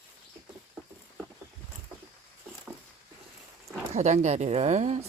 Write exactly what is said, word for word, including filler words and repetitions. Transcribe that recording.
가장자리를.